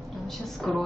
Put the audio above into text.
Сейчас скрою.